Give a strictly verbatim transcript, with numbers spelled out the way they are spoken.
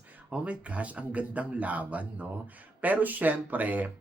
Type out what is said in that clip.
Oh my gosh, ang gandang laban, no? Pero syempre,